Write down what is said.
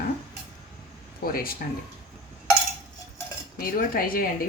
4 వేసినండి. మీరు కూడా ట్రై చేయండి.